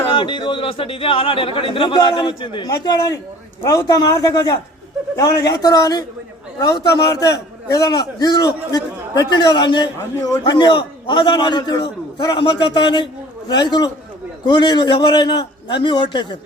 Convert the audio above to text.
ఈ రోజులు వస్తాడు ఇదే ఆనాడు వెనకటి ఇందిరమ్మ రాజ్యం వచ్చింది. మంచోడని ప్రభుత్వం మారితే కొంచెం ఏమైనా చేస్తారో అని ప్రభుత్వం మారితే ఏదైనా నిధులు పెట్టిండు కదా, అన్ని వాదానాలు ఇచ్చాడు. సరే అమలు చేస్తాయని రైతులు కూలీలు ఎవరైనా నమ్మి ఓట్లేశారు.